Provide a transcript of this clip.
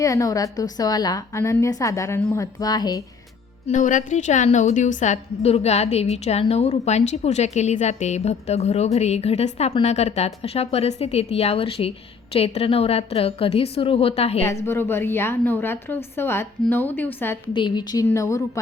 नवरात्रोत्सवाला अनन्यसाधारण महत्त्व आहे. नवरात्रीच्या 9 दिवसात दुर्गा देवीच्या 9 रूपांची पूजा केली जाते. भक्त घरोघरी घटस्थापना करतात. अशा परिस्थितीत यावर्षी चैत्र नवरात्र कधी सुरू होत आहे, त्याचबरोबर या नवरात्रोत्सवात 9 दिवसात देवीची 9 रूपांची.